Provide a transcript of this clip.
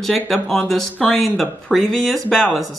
Checked up on the screen the previous balance.